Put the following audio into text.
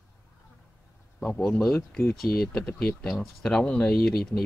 បងប្អូនមើលគឺជាទិដ្ឋភាពទាំងស្រុងនៃរាជធានី។